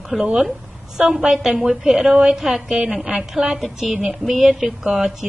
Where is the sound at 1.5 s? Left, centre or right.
Centre.